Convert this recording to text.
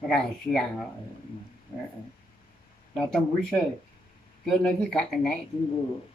Rahasia. Heeh. Lah tembuse kene iki gak kena dienggo.